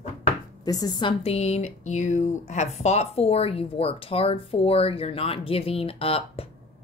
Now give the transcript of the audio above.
This is something you have fought for, you've worked hard for, you're not giving up.